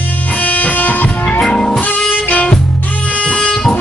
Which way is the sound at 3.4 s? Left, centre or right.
Centre.